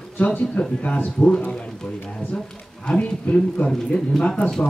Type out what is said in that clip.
चलचित्र विकास बोर्ड अगाडि बढिरहेछ। हामी फिल्मकर्मीले निर्माता।